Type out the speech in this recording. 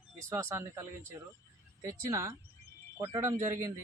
విశ్వాసాన్ని కలిగించారు. తెచ్చిన కొట్టడం జరిగింది.